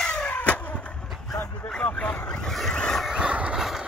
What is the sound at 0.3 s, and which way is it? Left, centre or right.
Vehicle, left.